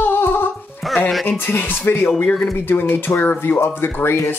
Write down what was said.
And in today's video, we are going to be doing a toy review of the greatest